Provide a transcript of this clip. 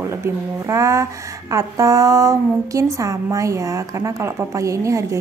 Lebih murah atau mungkin sama ya, karena kalau pepaya ini harganya.